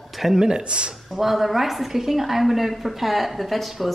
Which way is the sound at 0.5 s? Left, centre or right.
Right.